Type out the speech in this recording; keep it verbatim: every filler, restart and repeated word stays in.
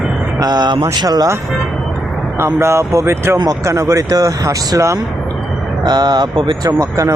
মাশাল্লাহ, আমরা পবিত্র মক্কা নগরীতে আসলাম। পবিত্র মক্কা।